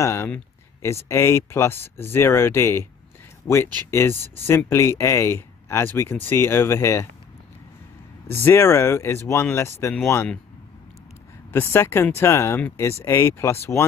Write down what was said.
Term is a plus 0d, which is simply a, as we can see over here. 0 is 1 less than 1. The second term is a plus 1.